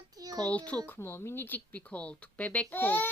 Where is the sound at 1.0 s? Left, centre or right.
Left.